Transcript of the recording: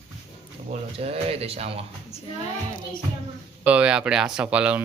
તો બોલો જય દશામાં. તો હવે આપણે આસોપાલવનું.